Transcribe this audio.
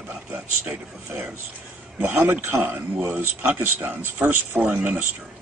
About that state of affairs. Muhammad Khan was Pakistan's first foreign minister.